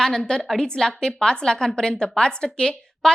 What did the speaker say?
त्यानंतर 2.5 लाख ते 5 लाखांपर्यंत 5%,